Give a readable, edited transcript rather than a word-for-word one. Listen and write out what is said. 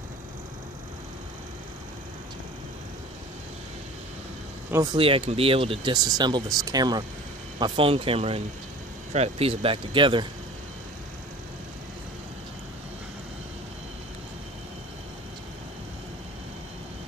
Hopefully I can be able to disassemble this camera, my phone camera, and try to piece it back together.